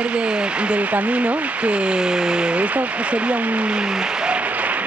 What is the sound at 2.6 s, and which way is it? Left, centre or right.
Speech, right.